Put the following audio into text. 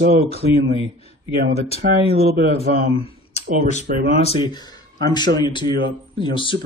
So cleanly. Again, with a tiny little bit of overspray, but honestly, I'm showing it to you, you know, super